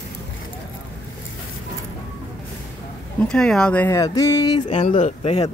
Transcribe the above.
Okay, y'all, they have these, and look, they have